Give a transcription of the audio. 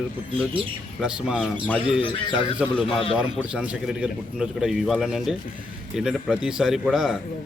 పుట్టినరోజు ప్లస్ మా మాజీ శాసనసభ్యులు మా ద్వారంపూడి చంద్రశేఖర రెడ్డి గారి పుట్టినరోజు కూడా ఇవ్వాలనండి. ఏంటంటే ప్రతిసారి కూడా